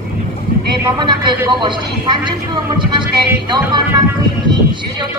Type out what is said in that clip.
まもなく午後7時30分をもちまして、移動観覧区域終了と。